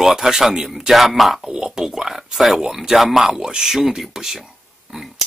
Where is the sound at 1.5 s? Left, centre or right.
Centre.